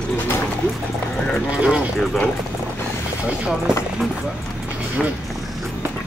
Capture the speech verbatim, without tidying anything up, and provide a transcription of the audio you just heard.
I got going on. Here, though. I'm trying to see you, bro.